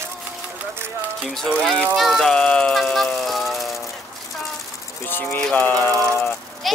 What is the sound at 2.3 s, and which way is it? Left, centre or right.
Music, centre.